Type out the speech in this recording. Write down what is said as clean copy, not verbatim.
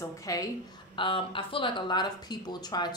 Okay. I feel like a lot of people try